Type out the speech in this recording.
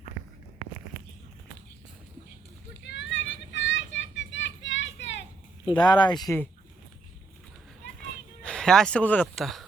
দাঁড়াইছি। হ্যাঁ, আসছে কোথায়?